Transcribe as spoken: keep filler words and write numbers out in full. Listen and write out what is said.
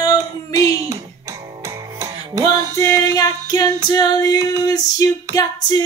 Know me. One thing I can tell you is you got to.